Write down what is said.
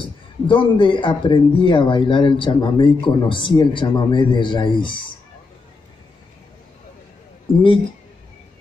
¿Dónde aprendí a bailar el chamamé y conocí el chamamé de raíz? Mi